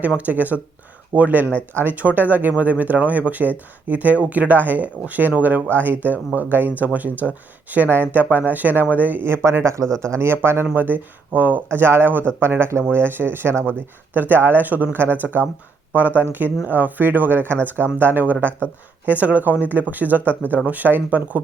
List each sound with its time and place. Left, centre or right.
0.0 s speech: right
9.8 s speech: centre
10.1 s speech: right
16.6 s speech: right